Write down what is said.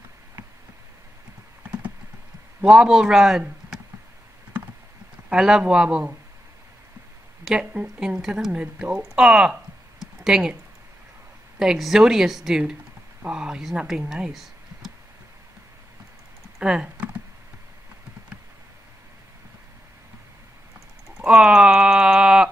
Wobble run. I love wobble. Getting into the middle. Oh, dang it. The Exodius dude. Oh, he's not being nice.